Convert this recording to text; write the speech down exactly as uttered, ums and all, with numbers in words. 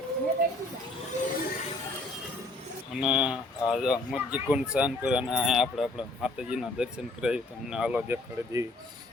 અને આ જો મરજી કુંડ સ્નાન કરે અને અહીંયા આપણે આપણા માતાજીના દર્શન કરાવી. તમને હાલો દેખાડી દેવી.